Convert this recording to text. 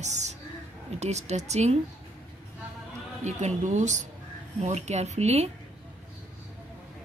It is touching. You can do more carefully.